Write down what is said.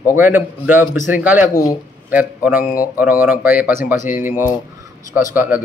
Pokoknya udah sering kali aku lihat orang-orang pasien-pasien ini mau suka-suka lagi.